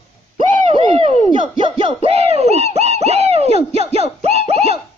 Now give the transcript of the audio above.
Yo, yo, yo, yo, yo, yo, yo.